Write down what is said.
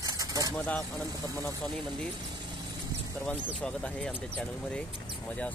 पद्मनाभ अनंत पद्मनाभ स्वामी मंदिर. सर्वांचं स्वागत आहे आमच्या चॅनलमध्ये. माझ्या.